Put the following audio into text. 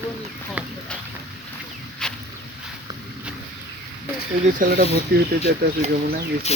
এই যে ছেলেটা ভর্তি হতে চাইতেছে যমুনা।